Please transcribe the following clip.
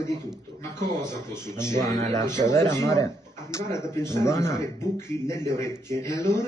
Di tutto. Ma cosa può succedere? È buona l'acqua, vero amore? Arrivare a pensare di fare buchi nelle orecchie. E allora?